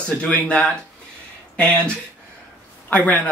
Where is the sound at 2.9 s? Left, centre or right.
Left.